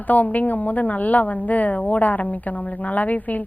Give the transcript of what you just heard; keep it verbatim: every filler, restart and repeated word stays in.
பார்த்தோம் அப்படிங்கும்போது நல்லா வந்து ஓட ஆரம்பிக்கும். நம்மளுக்கு நல்லாவே ஃபீல்.